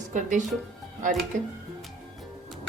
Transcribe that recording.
કરી દઈશું આ રીતે.